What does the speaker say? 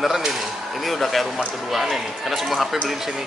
Beneran ini udah kayak rumah kedua nih, karena semua HP beli di sini.